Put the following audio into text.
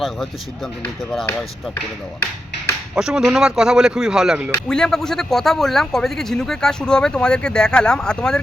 হয়তো সিদ্ধান্ত নিতে পারে আবার স্টপ করে দেওয়া। অসংখ্য ধন্যবাদ, কথা বলে খুবই ভালো লাগলো। উইলিয়াম কাকুর সাথে কথা বললাম, কবে থেকে ঝিনুকের কাজ শুরু হবে তোমাদেরকে দেখালাম। আর তোমাদের।